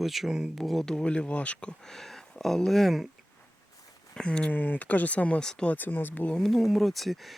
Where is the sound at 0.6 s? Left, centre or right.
Centre.